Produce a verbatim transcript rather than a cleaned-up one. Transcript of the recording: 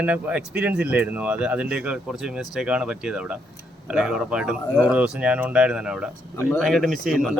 Experience ഇല്ലായിരുന്നു. അത് അതിന്റെയൊക്കെ കുറച്ച് മിസ്റ്റേക്കാണ് പറ്റിയത് അവിടെ. അല്ലെങ്കിൽ ഉറപ്പായിട്ടും നൂറ് ദിവസം ഞാൻ ഉണ്ടായിരുന്നു അവിടെ. ഭയങ്കരമായിട്ട് മിസ് ചെയ്യുന്നുണ്ട്.